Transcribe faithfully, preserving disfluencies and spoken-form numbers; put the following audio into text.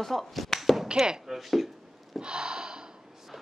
그래서 이렇게. 그렇지.